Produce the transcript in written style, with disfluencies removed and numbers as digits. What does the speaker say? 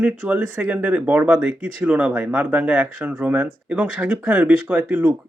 Minute 44 সেকেন্ডের বরবাদে কি ছিল না ভাই, মারদাঙ্গা অ্যাকশন, রোম্যান্স এবং শাকিব খানের বেশ কয়েকটি লুক।